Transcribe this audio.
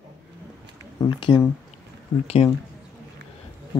Үлкен, үлкен.